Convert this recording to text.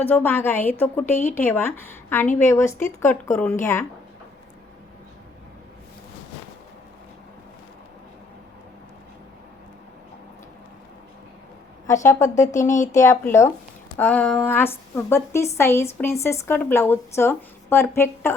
जो भाग आहे तो कुठेही ठेवा आणि व्यवस्थित कट करून घ्या. अशा पद्धतीने इथे आपलं 32 size princess cut ब्लाऊजचं perfect.